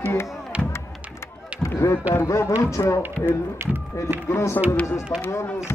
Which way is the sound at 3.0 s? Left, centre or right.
Right.